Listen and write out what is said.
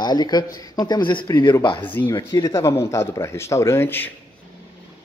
Então temos esse primeiro barzinho aqui, ele estava montado para restaurante.